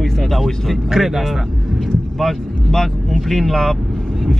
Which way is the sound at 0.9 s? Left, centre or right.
Centre.